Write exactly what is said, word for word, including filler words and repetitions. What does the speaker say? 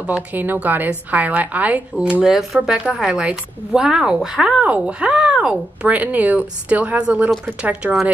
Volcano Goddess highlight. I live for Becca highlights. Wow, how, how? Brand new, still has a little protector on it.